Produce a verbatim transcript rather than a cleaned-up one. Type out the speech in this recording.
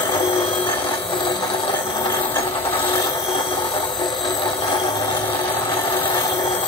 (no speech)